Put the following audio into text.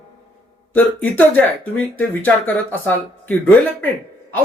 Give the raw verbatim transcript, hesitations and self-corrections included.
तर इथं जे आहे, तुम्ही ते विचार करत असाल की डेव्हलपमेंट.